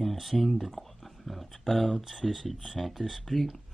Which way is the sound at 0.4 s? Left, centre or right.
Centre.